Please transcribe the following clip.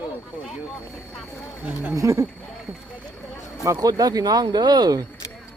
มาคุดเด้อพี่น้องเด้อ